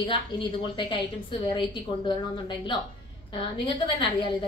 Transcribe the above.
ഇനി ഇതുപോലത്തെ items variety കൊണ്ടുവരണമെന്നുണ്ടെങ്കിലോ നിങ്ങൾക്ക് തന്നെ അറിയാലോ.